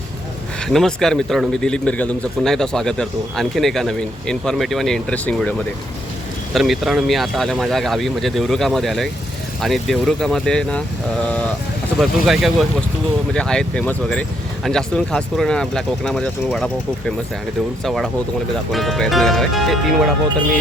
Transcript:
नमस्कार मित्रांनो, मी दिलीप मिरगल तुमचं पुन्हा एकदा स्वागत करतो आणखीन एका नवीन इन्फॉर्मेटिव्ह आणि इंटरेस्टिंग व्हिडिओमध्ये. तर मित्रांनो, मी आता आलो माझ्या गावी, म्हणजे देवरुखामध्ये आलो आहे. आणि देवरुखामध्ये ना असं भरपूर काही काही वस्तू म्हणजे आहेत फेमस वगैरे आणि जास्त करून खास करून आपल्या कोकणामध्ये असं वडापाव खूप फेमस आहे आणि देवरुखचा वडापाव तुम्हाला मी दाखवण्याचा प्रयत्न करणार आहे. ते तीन वडापाव तर मी.